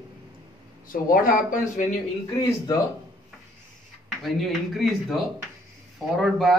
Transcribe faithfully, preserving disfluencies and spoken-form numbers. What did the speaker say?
So what happens when you increase the when you increase the forward bias?